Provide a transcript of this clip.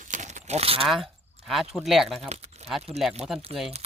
อบขาชุดแรกนะครับ ขาชุดแรกบ่ทันเปื่อย